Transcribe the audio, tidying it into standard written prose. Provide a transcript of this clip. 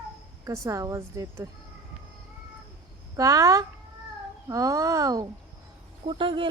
कसा आवाज देतोय का? हो, कुठं गेला?